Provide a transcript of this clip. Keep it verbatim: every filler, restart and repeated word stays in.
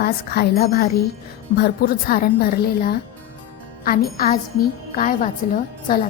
आज खायला भारी, भरपूर झारण भरलेला. आणि आज मी काय वाचलं, चला.